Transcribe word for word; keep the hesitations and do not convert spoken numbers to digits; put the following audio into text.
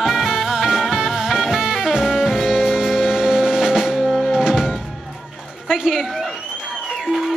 Thank you.